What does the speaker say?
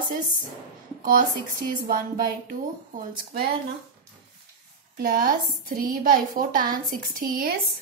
Cos 60 is 1 by 2 whole square, na? Plus 3 by 4 tan 60 is.